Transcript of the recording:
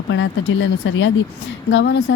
आपण आता जिल्ह्यानुसार यादी, गावानुसार.